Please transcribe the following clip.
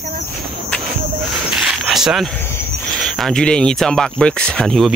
Son, Andrew, they need some back bricks and he will be.